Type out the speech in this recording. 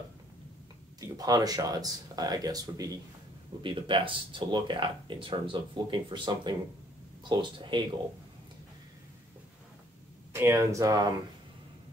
The Upanishads, I guess, would be the best to look at in terms of looking for something close to Hegel. And